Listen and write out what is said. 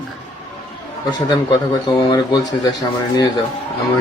ওর সাথে আমি কথা বলছি, ও আমার বলছে যে আমার নিয়ে যাও। আমার।